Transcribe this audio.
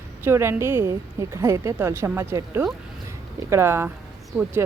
చూడండి, ఇక్కడైతే తులసమ్మ చెట్టు ఇక్కడ పూజ.